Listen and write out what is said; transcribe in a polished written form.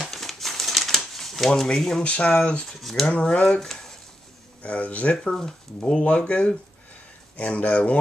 One medium-sized GunRuck, zipper, bull logo, and